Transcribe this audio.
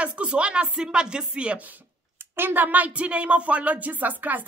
Kuzowana simba this year. In the mighty name of our Lord Jesus Christ.